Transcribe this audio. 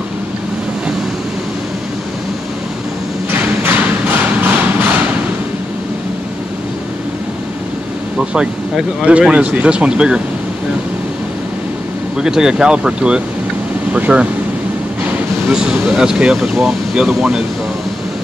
Looks like this one's bigger. Yeah. We could take a caliper to it for sure. This is the SKF as well. The other one is.